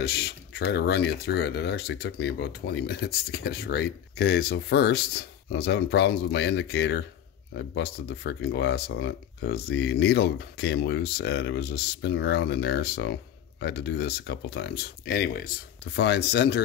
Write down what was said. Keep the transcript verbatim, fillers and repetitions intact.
Try to run you through it. It actually took me about twenty minutes to get it right. Okay, so first, I was having problems with my indicator. I busted the freaking glass on it because the needle came loose and it was just spinning around in there, so I had to do this a couple times. Anyways, to find center.